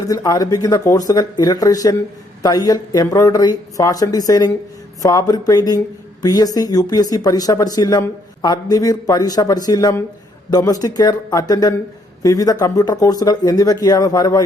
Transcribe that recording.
ആരംഭിക്കുന്ന കോഴ്സുകൾ ഇലക്ട്രീഷ്യൻ, തയ്യൽ, embroidery, fashion designing, fabric painting, PSC, UPSC പരീക്ഷാ പരിശീലനം, അഗ്നിവീർ പരീക്ഷാ പരിശീലനം, domestic care attendant, വിവിധ കമ്പ്യൂട്ടർ കോഴ്സുകൾ എന്നിവയ്ക്കാണ് ഭാരവാഹികൾ.